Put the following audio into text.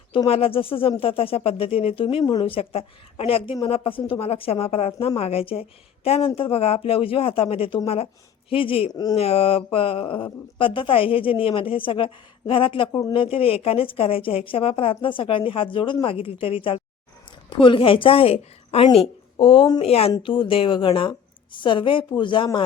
तुम्हाला जसं जमतं तशा पद्धतीने तुम्ही म्हणू शकता आणि अगदी मनापासून तुम्हाला क्षमा प्रार्थना मागायची आहे. त्यानंतर बघा, आपल्या उजव्या हातामध्ये तुम्हाला ही जी पद्धत आहे, हे जे नियम आहे, हे सगळं घरातल्या कुणातरी एकानेच करायचे आहे. क्षमा प्रार्थना सगळ्यांनी हात जोडून मागितली तरी चालते. फूल घ्यायचं आहे आणि ओम यांतु देवगणा सर्वे पूजा.